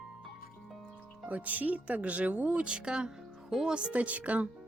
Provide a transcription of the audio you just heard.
Очіток, живучка, хосточка.